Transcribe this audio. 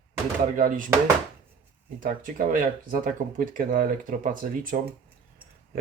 Wytargaliśmy. I tak, ciekawe, jak za taką płytkę na elektropace liczą.